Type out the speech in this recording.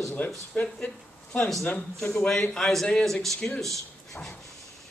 Lips, but it cleansed them, took away Isaiah's excuse.